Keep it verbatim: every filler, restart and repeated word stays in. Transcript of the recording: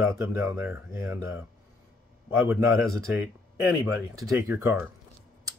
About them down there, and uh, I would not hesitate anybody to take your car.